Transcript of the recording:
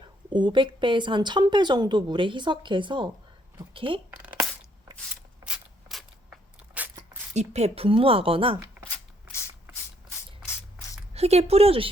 500배에서 한 1000배 정도 물에 희석해서 이렇게 잎에 분무하거나 흙에 뿌려주시면